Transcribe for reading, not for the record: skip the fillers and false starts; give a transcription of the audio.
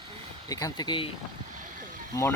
এখান থেকেই মনে।